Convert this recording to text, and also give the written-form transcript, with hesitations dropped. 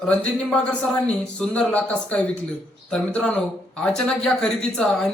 रणजित निंबाळकर सरांनी सुंदरला कस काय विकलं? तर मित्रांनो, अचानक या खरेदीचा आणि